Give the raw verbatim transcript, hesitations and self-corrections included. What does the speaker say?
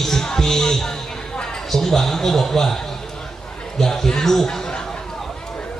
สิบปี สมหวังก็บอกว่า อยากเห็นลูก